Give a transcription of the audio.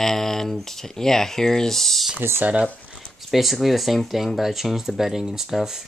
And yeah, here's his setup. It's basically the same thing, but I changed the bedding and stuff.